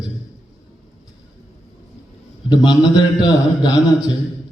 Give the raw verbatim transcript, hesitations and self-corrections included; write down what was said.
একটা মান্নাদের একটা গান আছে।